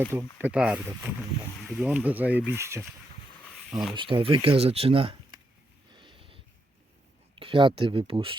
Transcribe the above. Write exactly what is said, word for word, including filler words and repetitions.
To petarda, powiem wam. Wygląda zajebiście. O, już ta wyka zaczyna kwiaty wypuszczać.